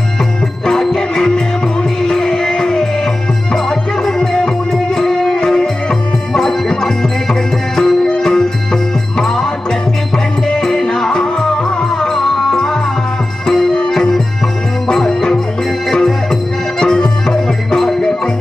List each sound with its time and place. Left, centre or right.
0.7 s music: centre
10.1 s music: centre